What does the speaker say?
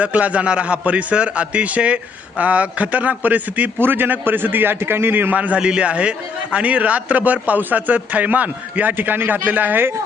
ओळखला जाणारा हा परिसर अतिशय खतरनाक परिस्थिती, पूरजनक परिस्थिती या ठिकाणी निर्माण झालेली आहे आणि रात्रभर पावसाचं थैमान या ठिकाणी घातलेलं आहे.